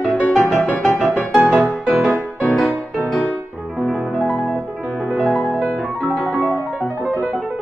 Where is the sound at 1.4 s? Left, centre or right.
Right.